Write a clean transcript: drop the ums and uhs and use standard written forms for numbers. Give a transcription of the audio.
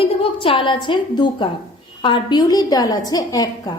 গোবিন্দভোগ চাল আছে 2 কাপ আর বিউলির ডাল আছে 1 কাপ।